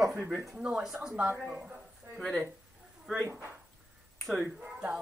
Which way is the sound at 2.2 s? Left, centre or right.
Centre.